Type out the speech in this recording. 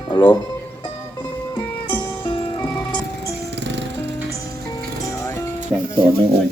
ฮัลโหล สั่งสอนในองค์